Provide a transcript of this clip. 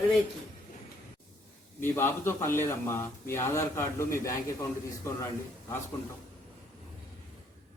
సర్వేకి. మీ బాబుతో పని లేదమ్మా. మీ ఆధార్ కార్డులు, మీ బ్యాంక్ అకౌంట్ తీసుకొని రండి, రాసుకుంటాం.